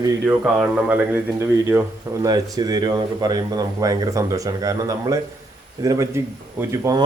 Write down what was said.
Video കാണണം അല്ലെങ്കിൽ ഇതിന്റെ വീഡിയോ ഒന്ന് അയച്ചു തരുമോ എന്നൊക്കെ പറയുമ്പോൾ നമുക്ക് ഭയങ്കര സന്തോഷമാണ്. കാരണം നമ്മൾ ഇതിനെപ്പറ്റി ഒരുപാട്.